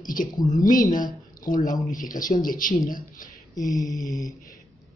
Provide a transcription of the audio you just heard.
Y que culmina con la unificación de China.